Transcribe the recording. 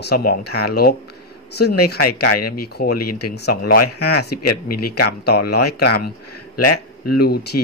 สมองทารก ซึ่งในไข่ไก่มีโคลีนถึง 251 มิลลิกรัมต่อ 100 กรัม และลูที